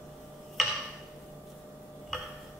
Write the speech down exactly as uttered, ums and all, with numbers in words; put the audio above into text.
(no speech)